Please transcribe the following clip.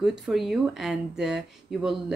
Good for you, and you will.